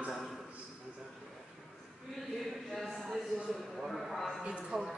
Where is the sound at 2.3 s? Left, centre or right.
Centre.